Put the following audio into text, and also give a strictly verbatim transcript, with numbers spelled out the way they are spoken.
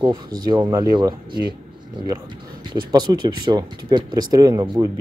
Сделал налево и вверх. То есть, по сути, все. Теперь пристрелено будет.